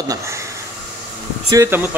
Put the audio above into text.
Все это мы